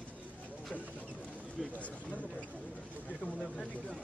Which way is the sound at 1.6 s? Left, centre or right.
Centre.